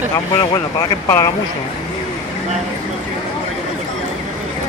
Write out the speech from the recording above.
Están buenos, bueno, para que empalaga mucho.